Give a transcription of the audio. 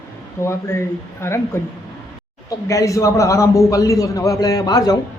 તો આપણે આરામ કરીએ. તો ગાઈઝ, આપણે આરામ બહુ કરી લીધો છે ને હવે આપણે બહાર જાઉં.